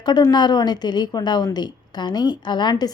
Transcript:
ఎక్కడున్నారో అని తెలియకుండా ఉంది. కానీ అలాంటి